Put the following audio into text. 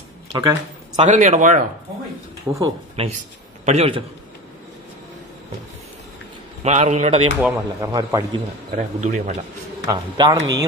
Okay, Sahal നീ പോയോ? ഓഹോ നൈസ്. പഠിച്ചോ പഠിച്ചോ. നമ്മൾ ആ റൂമിലോട്ട് അധികം പോകാൻ പാടില്ല, കാരണം അവർ പഠിക്കുന്നില്ല, അവരെ ബുദ്ധിമുട്ട് ചെയ്യാൻ പാടില്ല. ആ ഇതാണ് മെയിൻ.